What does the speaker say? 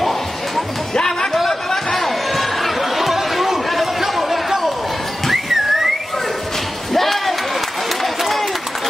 Ya, baja, baja, baja.